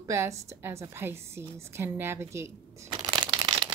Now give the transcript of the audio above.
Best as a Pisces can navigate.